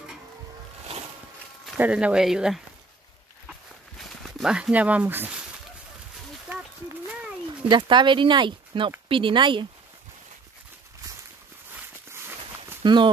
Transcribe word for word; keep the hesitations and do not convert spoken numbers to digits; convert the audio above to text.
Pero la voy a ayudar. Va, ya vamos. Ya está Berinay. No, Pirinay. No.